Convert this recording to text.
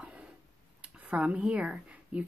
From here, you